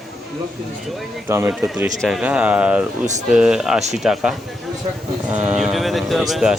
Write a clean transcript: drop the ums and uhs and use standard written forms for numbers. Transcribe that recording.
Tomato 30 টাকা আর উস্তে 80 টাকা। উস্তে।